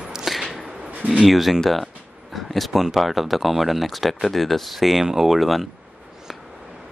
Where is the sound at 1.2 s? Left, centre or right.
Centre.